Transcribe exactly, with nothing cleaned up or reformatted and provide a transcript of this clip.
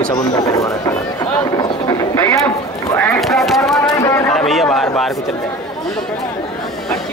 सब अंदर पहलवान अखाड़ा। भैया एक्स्ट्रा पहलवान। अरे भैया बाहर बाहर को चल रहे हैं।